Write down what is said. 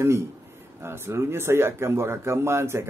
Ni. Selalunya saya akan buat rakaman, saya akan